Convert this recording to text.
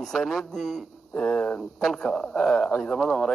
Miisaaniyaddii dalka ciidamada.